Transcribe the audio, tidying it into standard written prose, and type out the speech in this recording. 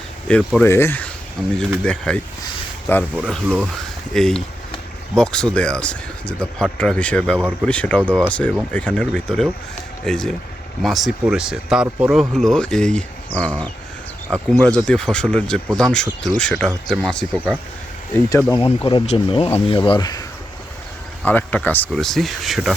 এরপরে আমি যদি দেখাই, তারপরে হলো এই বক্সও দেওয়া আছে, যেটা ফাট্রাপ হিসেবে ব্যবহার করি সেটাও দেওয়া আছে, এবং এখানের ভিতরেও এই যে মাছি পড়েছে। তারপরেও হলো এই কুমড়া জাতীয় ফসলের যে প্রধান শত্রু সেটা হচ্ছে মাছি পোকা। এইটা দমন করার জন্য আমি আবার আরেকটা কাজ করেছি, সেটা।